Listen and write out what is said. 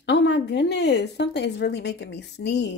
Oh my goodness, something is really making me sneeze.